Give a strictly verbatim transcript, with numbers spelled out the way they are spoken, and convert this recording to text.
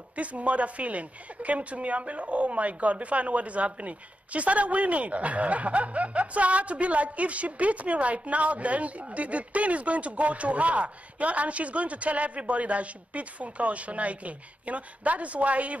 This mother feeling came to me and be like, oh my God, before I know what is happening, she started winning. So I had to be like, if she beats me right now, then the, the thing is going to go to her. You know, and she's going to tell everybody that she beat Funke Oshonaike. You know, that is why.